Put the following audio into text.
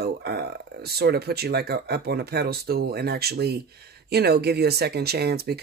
Sort of put you like up on a pedestal and actually, you know, give you a second chance. Because